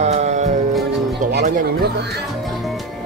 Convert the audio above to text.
Gió nó nhanh nước.